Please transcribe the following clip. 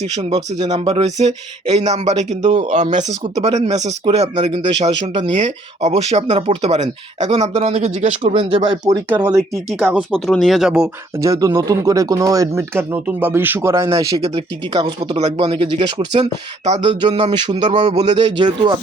Description বক্সে যে number রয়েছে, এই নাম্বারে কিন্তু মেসেজ করতে পারেন। মেসেজ করে আপনারা কিন্তু এই সাজেশনটা নিয়ে অবশ্যই আপনারা পড়তে পারেন। এখন আপনারা অনেকে জিজ্ঞেস করবেন যে ভাই, পরীক্ষার হলে কি কি কাগজপত্র নিয়ে যাব, যেহেতু নতুন করে কোনো অ্যাডমিট কার্ড নতুনভাবে ইস্যু করায় নাই, সেক্ষেত্রে কী কী কাগজপত্র লাগবে অনেকে জিজ্ঞেস করছেন। তাদের জন্য আমি সুন্দরভাবে বলে দেই, যেহেতু।